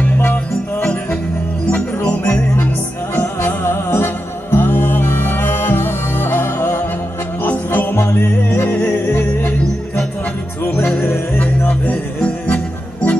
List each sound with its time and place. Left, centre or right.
0.0 s music: left
2.2 s music: left
3.6 s music: left
11.0 s music: left